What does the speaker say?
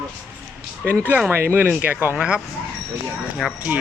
เป็นเครื่องใหม่มือหนึ่งแกะกล่องนะครับ นะครับที่